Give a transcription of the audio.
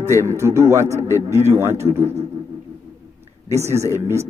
Them to do what they didn't want to do. This is a mistake.